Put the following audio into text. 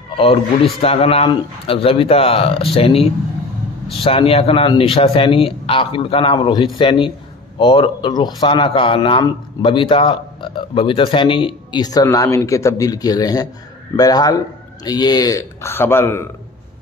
और गुलिस्तान का नाम रविता सैनी, सानिया का नाम निशा सैनी, आकिल का नाम रोहित सैनी और रुखसाना का नाम बबीता सैनी, इस तरह नाम इनके तब्दील किए गए हैं। बहरहाल ये ख़बर।